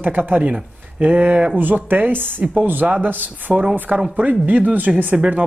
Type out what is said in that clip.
Catarina. Os hotéis e pousadas ficaram proibidos de receber novos